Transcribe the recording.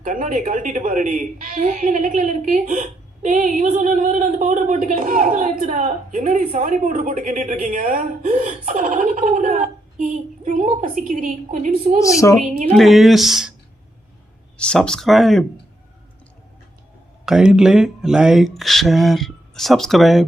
கண்ணாடியை கழட்டிட்டு பாருடி. என்ன வெள்ளை கலர்ல இருக்கு? டேய், இவ சொன்னான்னு வேற நான் அந்த பவுடர் போட்டு கலக்கி ஆயிடுச்சுடா. என்னடி சாணி பவுடர் போட்டு கிண்டிட்டு இருக்கீங்க? சாணி பவுடரா? ஏய், ரொம்ப பசிக்குதுடி, கொஞ்சம் சோறு வாங்கி So கொடு. நீ எல்லாம் please subscribe. Kindly like, share, subscribe.